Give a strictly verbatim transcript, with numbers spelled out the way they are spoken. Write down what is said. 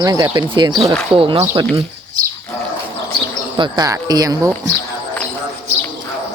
นั่นก็เป็นเสียงโทรโข่งเนาะเพิ่น ประกาศเอียงบุ